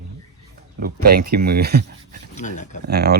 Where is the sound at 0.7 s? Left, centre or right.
Right.